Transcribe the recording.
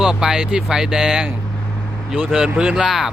ทั่วไปที่ไฟแดง ยูเทิร์นพื้นราบ